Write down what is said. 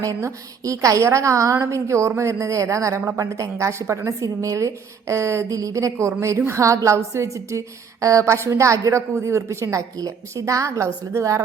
ഈ കയ്യുറ കാണുമ്പോൾ എനിക്ക് ഓർമ്മ വരുന്നത് ഏതാണെന്ന് അറിയാം? നമ്മളെ പണ്ട് തെങ്കാശിപ്പട്ടണ സിനിമയിൽ ദിലീപിനൊക്കെ ഓർമ്മ വരും. ആ ഗ്ലൗസ് വെച്ചിട്ട് പശുവിന്റെ അകിടൊക്കെ ഊതി വീർപ്പിച്ചുണ്ടാക്കിയില്ലേ. പക്ഷെ ഇതാ ഗ്ലൗസിൽ ഇത് വേറെ.